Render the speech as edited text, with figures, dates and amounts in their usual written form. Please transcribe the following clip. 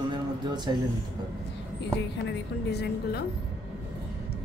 মধ্যেও চাইলে নিতে পারবেন। এই যে এখানে দেখুন ডিজাইনগুলো।